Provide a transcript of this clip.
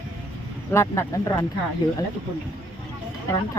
ลาดนัดนั้นร้านค้าเยอะอะไรทุกคน ร้านค้า